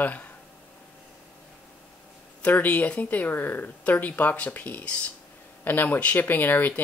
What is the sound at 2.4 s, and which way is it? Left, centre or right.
Speech, left.